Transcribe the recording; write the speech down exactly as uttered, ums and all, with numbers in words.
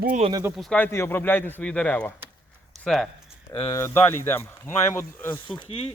Було, не допускайте і обробляйте свої дерева. Все. Е, далі йдемо. Маємо е, сухі.